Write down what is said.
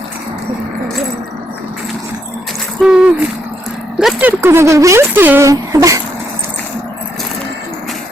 ಗಟ್ಟಿ ಹಿಡ್ಕೊ ಮಗಳು, ಬೀಳ್ತಿ. ಬಾ.